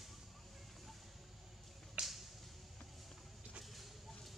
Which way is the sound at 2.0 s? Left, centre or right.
Right.